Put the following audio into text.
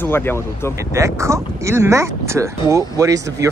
Guardiamo tutto. Ed ecco il Met. What is your